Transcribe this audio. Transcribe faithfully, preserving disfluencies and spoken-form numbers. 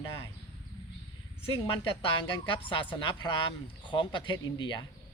ได้ ซึ่งมันจะต่างกันกับศาสนาพราหมณ์ของประเทศอินเดีย